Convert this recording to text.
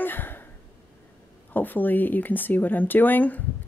Hopefully you can see what I'm doing.